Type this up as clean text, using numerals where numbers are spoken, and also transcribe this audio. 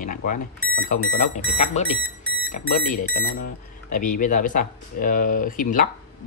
Nặng quá này, còn không thì con ốc này phải cắt bớt đi, cắt bớt đi để cho nó tại vì bây giờ biết sao, khi mình lắp.